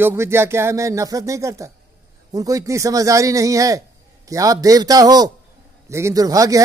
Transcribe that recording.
योग विद्या क्या है, मैं नफरत नहीं करता। उनको इतनी समझदारी नहीं है कि आप देवता हो, लेकिन दुर्भाग्य है।